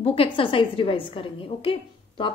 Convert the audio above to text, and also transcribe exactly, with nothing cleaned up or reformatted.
Book exercise revise करेंगे। Okay, तो आप।